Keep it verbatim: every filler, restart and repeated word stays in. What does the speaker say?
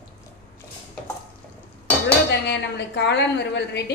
அவ்வளோதாங்க, நம்மளுக்கு காளான் வறுவல் ரெடி.